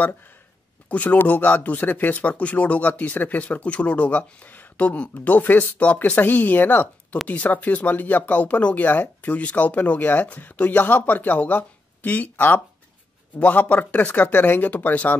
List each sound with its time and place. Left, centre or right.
0.8 s speech: left